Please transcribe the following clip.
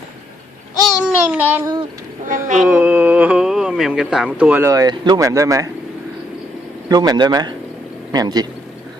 เอ้ยแม่แม่ โอ้แหม่มกันสามตัวเลย ลูกแหม่มด้วยไหม ลูกแหม่มด้วยไหมแหม่มสิ